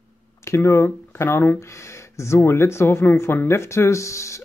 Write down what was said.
Kinder, keine Ahnung. So, letzte Hoffnung von Nephthys.